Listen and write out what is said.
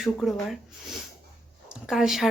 শুক্রবার। কাল সারা।